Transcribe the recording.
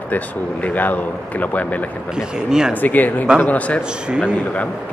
De su legado, que lo puedan ver la gente también. Qué genial. Así que los invito a conocer la Bibliocam.